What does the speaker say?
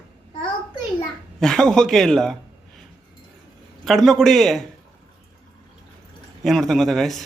ಇಲ್ಲ. ಯಾವ ಓಕೆ ಇಲ್ಲ? ಕಡಿಮೆ ಕುಡಿ. ಏನು ಮಾಡ್ತಾನೆ ಗೊತ್ತಾ ಗಾಯ್ಸ್?